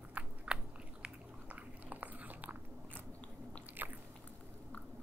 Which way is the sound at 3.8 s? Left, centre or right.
Right.